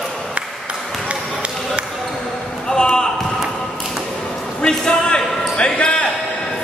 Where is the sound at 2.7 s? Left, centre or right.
Centre.